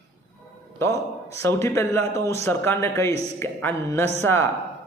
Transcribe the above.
તો સૌથી પહેલાં તો હું સરકારને કહીશ કે આ નશા.